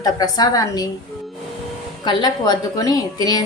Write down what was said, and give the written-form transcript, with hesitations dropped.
ప్రసాదాన్ని కళ్ళకు అద్దుకొని.